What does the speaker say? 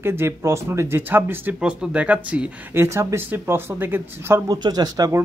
যে প্রশ্নটি, যে 26টি প্রশ্ন দেখাচ্ছি, এই 26টি প্রশ্ন থেকে সর্বোচ্চ চেষ্টা করব।